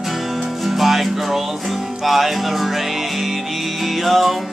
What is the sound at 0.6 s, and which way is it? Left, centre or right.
Music, centre.